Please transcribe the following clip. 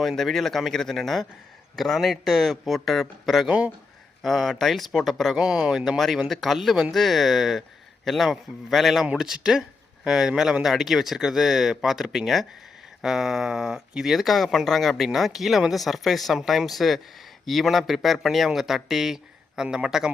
இந்த வீடியோவில் காமிக்கிறது என்னென்னா, கிரானைட்டு போட்ட பிறகும் டைல்ஸ் போட்ட பிறகும் இந்த மாதிரி வந்து கல் வந்து எல்லாம் வேலையெல்லாம் முடிச்சுட்டு இது மேலே வந்து அடுக்கி வச்சுருக்கிறது பார்த்துருப்பீங்க. இது எதுக்காக பண்ணுறாங்க அப்படின்னா, கீழே வந்து சர்ஃபேஸ் சம்டைம்ஸு ஈவனாக ப்ரிப்பேர் பண்ணி அவங்க தட்டி அந்த மட்டக்கம்பு.